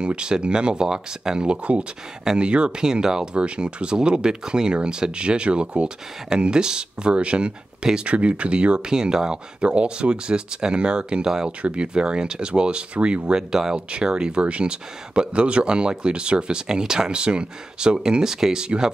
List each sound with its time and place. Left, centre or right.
0.0 s speech: right
3.3 s speech: right
11.6 s speech: right
13.3 s speech: centre
13.7 s speech: right
18.2 s speech: centre